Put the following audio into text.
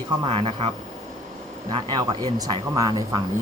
เข้ามานะครับ นะ L กับ N ใส่เข้ามาในฝั่งนี้